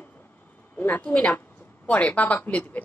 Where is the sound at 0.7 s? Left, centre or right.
Left.